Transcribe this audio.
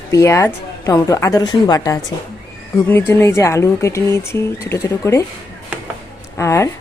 পেঁয়াজ, টমেটো, আদা রসুন বাটা আছে। ঘুগনির জন্য এই যে আলু কেটে নিয়েছি ছোটো ছোটো করে, আর।